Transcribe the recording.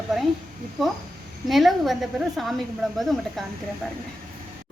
போகிறேன். இப்போது நிலவு வந்த பிறகு சாமி கும்பிடும்போது உங்கள்கிட்ட காமிக்கிறேன் பாருங்கள்.